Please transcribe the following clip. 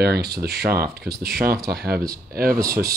Bearings to the shaft, because the shaft I have is ever so